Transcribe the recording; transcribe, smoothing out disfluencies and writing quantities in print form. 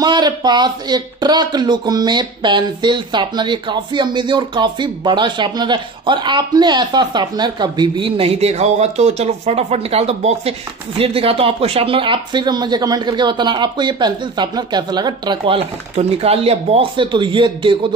हमारे पास एक truck look में पेंसिल शार्पनर, ये काफी अमेजिंग और काफी बड़ा शार्पनर है और आपने ऐसा शार्पनर कभी भी नहीं देखा होगा। तो चलो फटाफट निकालता हूँ बॉक्स से, फिर दिखाता हूँ आपको शार्पनर। आप फिर मुझे कमेंट करके बताना आपको ये पेंसिल शार्पनर कैसा लगा ट्रक वाला। तो निकाल लिया बॉक्स से, तो ये देखो।